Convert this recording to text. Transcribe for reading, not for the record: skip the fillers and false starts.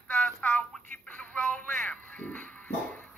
That's how we keeping it rolling.